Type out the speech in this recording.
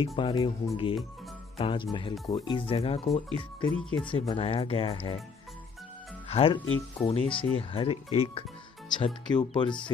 देख पा रहे होंगे ताजमहल को। इस जगह को इस तरीके से बनाया गया है, हर एक कोने से, हर एक छत के ऊपर से।